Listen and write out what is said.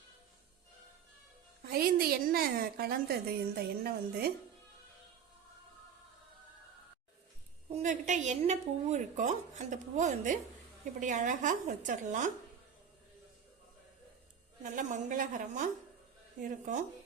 5 எண்ணெய் கலந்தது இந்த எண்ணெய் வந்து. உங்ககிட்ட என்ன பூவு இருக்கோ அந்த பூவை வந்து இப்படி அழகாக வச்சிடலாம். நல்லா மங்களகரமாக இருக்கும்.